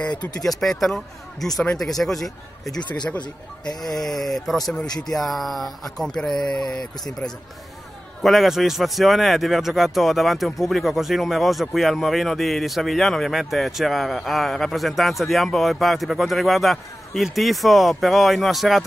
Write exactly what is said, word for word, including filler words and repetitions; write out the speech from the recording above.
Tutti ti aspettano, giustamente che sia così, è giusto che sia così, eh, però siamo riusciti a, a compiere questa impresa. Qual è la soddisfazione di aver giocato davanti a un pubblico così numeroso qui al Morino di, di Savigliano? Ovviamente c'era rappresentanza di ambo le parti per quanto riguarda il tifo, però in una serata